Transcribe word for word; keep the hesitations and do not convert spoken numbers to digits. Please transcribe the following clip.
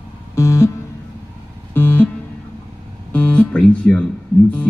Spesial musik.